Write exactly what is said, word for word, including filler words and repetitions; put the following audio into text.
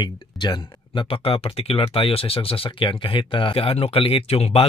Dyan. Napaka-particular tayo sa isang sasakyan kahit uh, gaano kaliit yung bag.